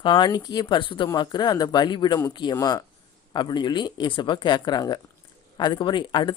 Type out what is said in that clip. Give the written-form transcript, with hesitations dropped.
காணிக்கையை பரிசுத்தமாக்குற அந்த பலிபீடம் முக்கியமா அப்படின்னு சொல்லி ஏசப்பா கேட்குறாங்க. அதுக்கப்புறம் அடுத்த